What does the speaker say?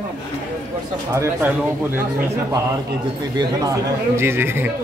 सारे पहलुओं को ले लिया, इसमें पहाड़ की जितनी वेदना है। जी जी।